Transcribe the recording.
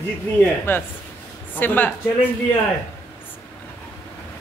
जीतनी है। बस Simba challenge लिया है।